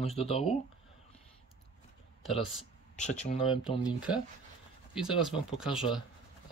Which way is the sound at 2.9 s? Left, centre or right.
Left.